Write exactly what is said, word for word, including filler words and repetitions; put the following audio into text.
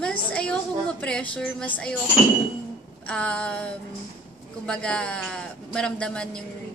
Mas ayokong ma-pressure, mas ayokong um, kumbaga maramdaman yung.